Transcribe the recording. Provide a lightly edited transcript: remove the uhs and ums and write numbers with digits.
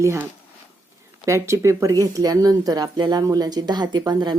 लिहा. पॅटचे पेपर घेतल्यानंतर आपल्याला मुलांची 10 ते 15.